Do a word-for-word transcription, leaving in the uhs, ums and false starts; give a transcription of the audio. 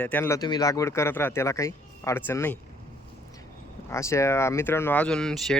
त्यांना तुम्ही लागवड करत राहा, त्याला काही अडचण नाही. अशा मित्रांनो, अजून शेड.